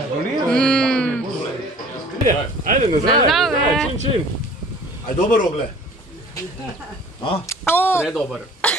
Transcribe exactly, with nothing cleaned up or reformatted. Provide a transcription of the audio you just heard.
Mm. Ajde, na zdravje, Na zdravje. Čin, čin. A je dober rogle? A? Predober.